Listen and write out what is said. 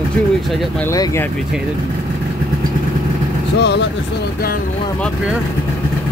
In 2 weeks I get my leg amputated. So I'll let this little darling warm up here.